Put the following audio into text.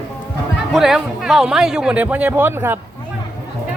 ผู้ใดเว้าไม่อยู่บนเดพ่อใหญ่พ้นครับ